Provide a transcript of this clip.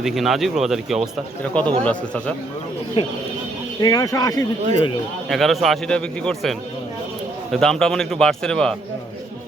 দেখি নাজিরপুর বাজারে কি অবস্থা। এটা কত বললো আজকে চাচা? 1180 বিক্রি হলো। 1180 টাকা বিক্রি করছেন। দামটা মানে একটু বাড়ছে রে বা।